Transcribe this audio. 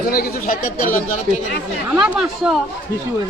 কিছু সাক্ষাৎ করলাম যারা। আমার 500।